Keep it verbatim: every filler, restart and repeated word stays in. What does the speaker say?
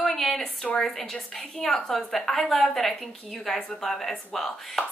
Going in stores and just picking out clothes that I love that I think you guys would love as well.